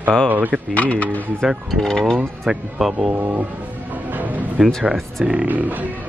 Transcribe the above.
Oh, look at these. These are cool. It's like bubble. Interesting.